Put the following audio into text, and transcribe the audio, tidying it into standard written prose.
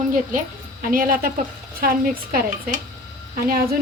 घेतले आणि याला आता छान मिक्स करायचं आहे आणि अजून.